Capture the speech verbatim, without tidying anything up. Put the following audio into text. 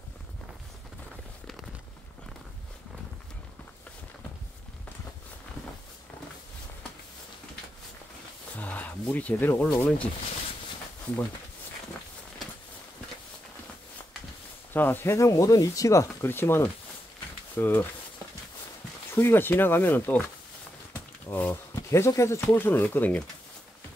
자, 물이 제대로 올라오는지 한번. 자, 세상 모든 이치가 그렇지만은 그 추위가 지나가면은 또 어, 계속해서 추울 수는 없거든요.